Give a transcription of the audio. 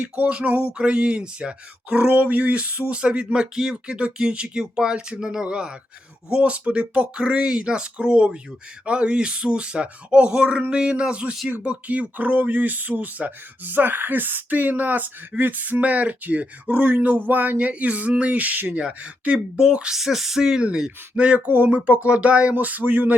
Кожного українця кров'ю Ісуса від маківки до кінчиків пальців на ногах. Господи, покрий нас кров'ю Ісуса, огорни нас з усіх боків кров'ю Ісуса, захисти нас від смерті, руйнування і знищення. Ти Бог всесильний, на якого ми покладаємо свою надію.